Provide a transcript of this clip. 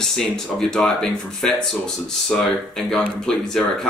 Of your diet being from fat sources, and going completely zero carb.